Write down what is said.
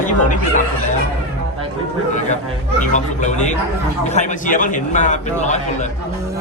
26นี่คือหลักสุดแล้ว นะครับมีความสุขเลยวันนี้มีใครมาเชียร์บ้างเห็นมาเป็นร้อยคนเลย